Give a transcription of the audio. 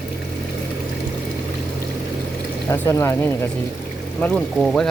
แล้วส่วนมากนี่ก็สิมารุ่นโกเบิด